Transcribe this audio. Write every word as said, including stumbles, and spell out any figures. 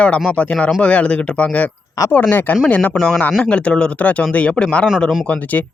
அம்மா பார்த்தீங்கன்னா ரொம்பவே அழுதுகிட்டு இருப்பாங்க. அப்போ உடனே கண்மணி என்ன பண்ணுவாங்கன்னா, அண்ணன் கழுத்தில் உள்ள ருத்ராட்சம் வந்து எப்படி மாறனோட ரூமுக்கு வந்துச்சு?